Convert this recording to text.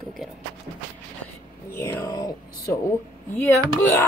Go get him. Yeah. So, yeah.